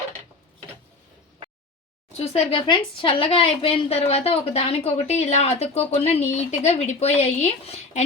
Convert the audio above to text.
చూసారుగా ఫ్రెండ్స్, చల్లగా అయిపోయిన తర్వాత ఒకదానికొకటి ఇలా అతుక్కోకుండా నీట్గా విడిపోయాయి. అండ్.